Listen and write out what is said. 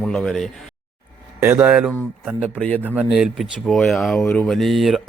പ്രിയമുള്ളവരെ, ഏതായാലും തന്റെ പ്രിയതമനെ ഏൽപ്പിച്ചു പോയ ആ ഒരു വലിയൊരു